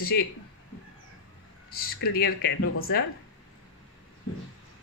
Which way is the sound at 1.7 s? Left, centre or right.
Left.